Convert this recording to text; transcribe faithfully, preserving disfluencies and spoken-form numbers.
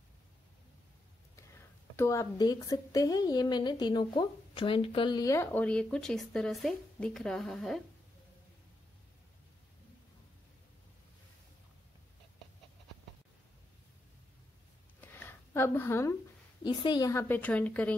तो आप देख सकते हैं ये मैंने तीनों को ज्वाइंट कर लिया और ये कुछ इस तरह से दिख रहा है। अब हम इसे यहाँ पे ज्वाइंट करेंगे।